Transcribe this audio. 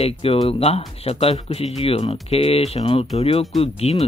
提供が社会福祉事業の経営者の努力義務。